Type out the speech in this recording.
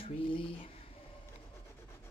Really.